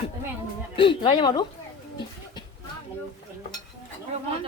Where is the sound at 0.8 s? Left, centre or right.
Centre.